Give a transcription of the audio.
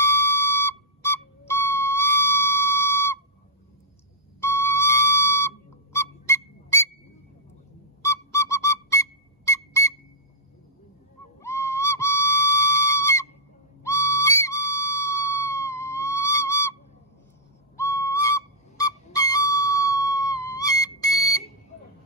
(no speech)